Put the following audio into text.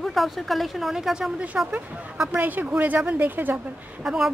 টপসের collection অনেক আছে আমাদের শপে, আপনারা এসে ঘুরে যাবেন, দেখে যাবেন এবং।